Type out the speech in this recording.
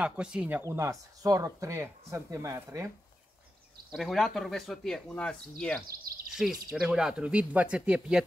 Косіння у нас 43 см. Регулятор висоти у нас є 6 регуляторів від 25.